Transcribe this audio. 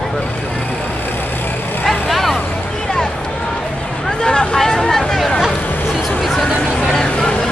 Claro. Pero a eso me refiero. Si su visión es mujer.